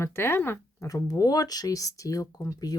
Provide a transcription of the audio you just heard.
Тема робочий стіл комп'ютера.